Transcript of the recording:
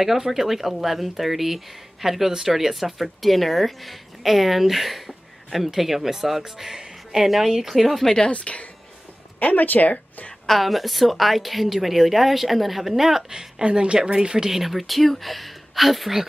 I got off work at like 11:30, had to go to the store to get stuff for dinner, and I'm taking off my socks, and now I need to clean off my desk and my chair, so I can do my daily dash and then have a nap and then get ready for day number 2 of Frog.